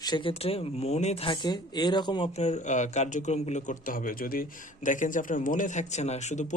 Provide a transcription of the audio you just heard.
সেক্ষেত্রে মনে থাকে এরকম আপনার কার্যক্রমগুলো করতে হবে। যদি দেখেন যে আপনার মনে থাকছে না, শুধু।